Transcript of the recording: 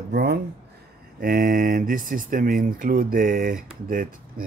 Drone, and this system include the